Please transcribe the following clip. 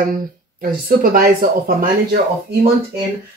Een supervisor of een manager of iemand in.